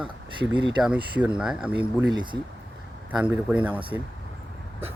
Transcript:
শিবির, এটা আমি শিওর নাই, আমি ভুলি লিছি, তানভীর করি নাম আছিল।